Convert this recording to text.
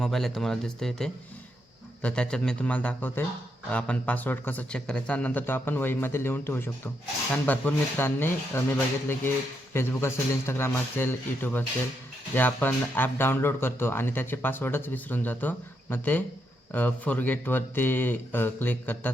Mobile आहे, तुम्हाला दिसतो इथे. तर त्याच्यात मी तुम्हाला दाखवतोय आपण पासवर्ड कसं चेक करायचा आणि नंतर तो आपण वहीमध्ये लिहून ठेवू शकतो. कारण भरपूर मित्रांनी मी बघितले की फेसबुक असेल, इंस्टाग्राम असेल, यूट्यूब असेल, जे आपण ॲप डाउनलोड करतो आणि त्याचे पासवर्डच विसरून जातो, मग ते फॉरगेटवरती क्लिक करतात.